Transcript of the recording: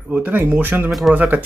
होता है ना, इमोशंस में थोड़ा सा।